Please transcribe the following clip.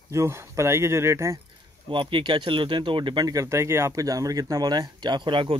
जो पलाई के जो रेट हैं वो आपके क्या चल रहे होते हैं, तो वो डिपेंड करता है कि आपका जानवर कितना बड़ा है, क्या खुराक।